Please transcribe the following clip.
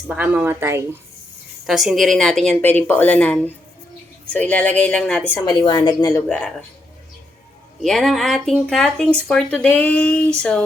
Baka mamatay. Tapos hindi rin natin yan pwedeng paulanan. So ilalagay lang natin sa maliwanag na lugar. Yan ang ating cuttings for today. So,